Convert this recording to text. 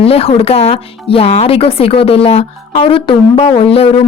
ಒಳ್ಳೆ ಹುಡುಗ ಯಾರಿಗೂ ಸಿಗೋದಿಲ್ಲ. ಅವರು ತುಂಬಾ ಒಳ್ಳೆಯವರು.